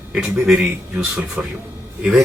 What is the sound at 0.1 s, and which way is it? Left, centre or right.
Speech, centre.